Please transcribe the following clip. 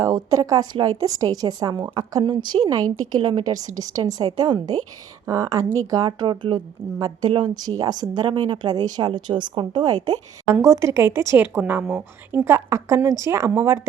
ఉత్తరకాశీలో అయితే స్టే చేసాము. అక్కడ నుంచి 90 కిలోమీటర్స్ డిస్టెన్స్ అయితే ఉంది. అన్ని ఘాట్ రోడ్లు మధ్యలోంచి ఆ సుందరమైన ప్రదేశాలు చూసుకుంటూ అయితే గంగోత్రికి అయితే చేరుకున్నాము. ఇంకా అక్కడ నుంచి అమ్మవారి.